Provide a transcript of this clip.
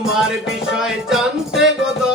তোমার বিষয় জানতে গো।